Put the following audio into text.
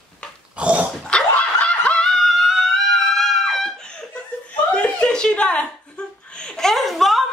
There's tissue there. It's vomit.